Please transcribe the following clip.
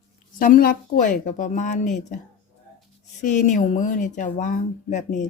สำหรับกล้วยก็ประมาณนี้จ้ะ 4 นิ้วมือนี่จะวางแบบนี้